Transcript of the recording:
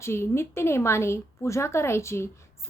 नित्यनेमाने पूजा करायची.